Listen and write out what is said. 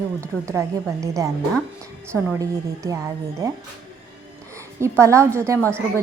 ಉದುರುದ್ರಾಗಿ ಬಂದಿದೆ ಅನ್ನ. ಸೊ ನೋಡಿ, ಈ ರೀತಿ ಆಗಿದೆ. ಈ ಪಲಾವ್ ಜೊತೆ ಮೊಸರು ಬಜ್ಜಿ.